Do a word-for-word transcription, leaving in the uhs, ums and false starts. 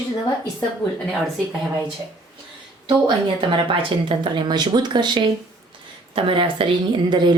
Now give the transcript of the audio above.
દવા ઈસબગુલ અને અળસી કહેવાય છે. તો અહીંયા તમારા પાચન તંત્રને મજબૂત કરશે, તમારા શરીરની અંદર.